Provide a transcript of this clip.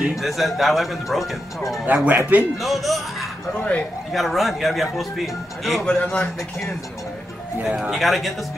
That weapon's broken. That weapon? No, no. How do I? You gotta run. You gotta be at full speed. I know, but I'm not. The cannon's in the way. Yeah. You gotta get the speed.